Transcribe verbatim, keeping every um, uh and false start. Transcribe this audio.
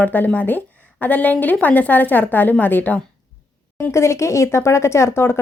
കൊടുത്താലും മതി. അതല്ലെങ്കിൽ പഞ്ചസാര ചേർത്താലും മതി കേട്ടോ. നിങ്ങൾക്ക് ഇതിലേക്ക് ഈത്തപ്പഴമൊക്കെ ചേർത്ത് കൊടുക്കണം.